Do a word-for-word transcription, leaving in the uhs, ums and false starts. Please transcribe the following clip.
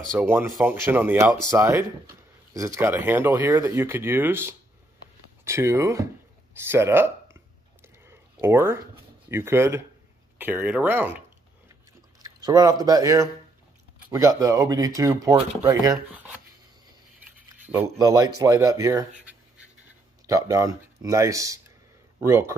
So one function on the outside is it's got a handle here that you could use to set up, or you could carry it around. So right off the bat here, we got the O B D two port right here. The, the lights light up here. Top down, nice, real